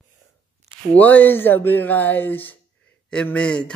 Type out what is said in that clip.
What is up, you guys? It's me,